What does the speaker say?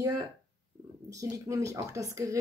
Hier liegt nämlich auch das Gericht.